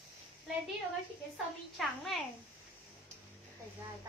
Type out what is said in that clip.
Lên đi rồi các chị cái sơ mi trắng này. Tay dài.